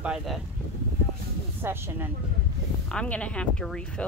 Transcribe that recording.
By the concession, and I'm gonna have to refill.